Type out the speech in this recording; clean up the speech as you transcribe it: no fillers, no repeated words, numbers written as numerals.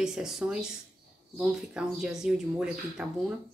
Sessões, vamos ficar um diazinho de molho aqui em Itabuna.